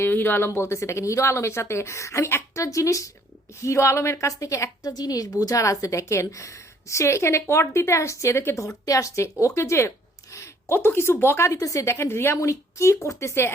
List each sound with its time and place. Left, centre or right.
0.0 s a woman's voice: left
11.5 s a woman's voice: left